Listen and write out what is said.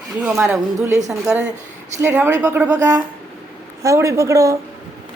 જુઓ, મારે ઊંધું લેસન કરે છે. સ્લેટ હવળી પકડો બકા, હવળી પકડો.